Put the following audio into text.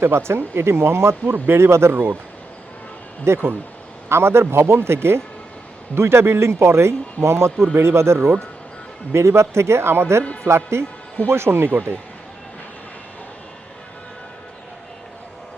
পাচ্ছেন এটি মোহাম্মদপুর বেড়িবাঁধের রোড। দেখুন, আমাদের ভবন থেকে দুইটা বিল্ডিং পরেই মোহাম্মদপুর বেড়িবাঁধের রোড। বেড়িবাঁধ থেকে আমাদের ফ্ল্যাটটি খুবই সন্নিকটে।